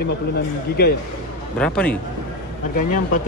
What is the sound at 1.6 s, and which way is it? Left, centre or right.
Speech, centre.